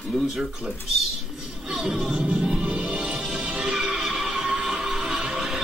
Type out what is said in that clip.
Loser Clips.